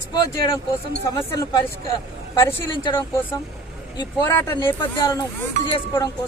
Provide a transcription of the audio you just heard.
Expose చేయడం కోసం, సమస్యలను పరిశీలించడం కోసం, ఈ పోరాట నేపథ్యాలను గుర్తు చేసుకోవడం కోసం.